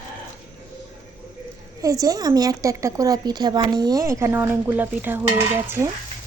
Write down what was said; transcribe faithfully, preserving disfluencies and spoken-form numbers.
এই যে আমি একটা একটা করে পিঠা বানিয়ে এখানে অনেকগুলো পিঠা হয়ে গেছে।